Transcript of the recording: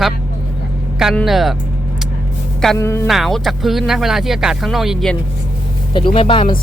ครับ กันหนาวจากพื้นนะ เวลาที่อากาศข้างนอกเย็นๆ แต่ดูแม่บ้านมัน